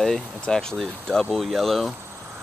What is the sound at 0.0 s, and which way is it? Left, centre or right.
Speech, centre.